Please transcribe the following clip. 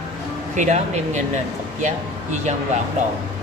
Khi đó đem nền Phật giáo di dân vào Ấn Độ.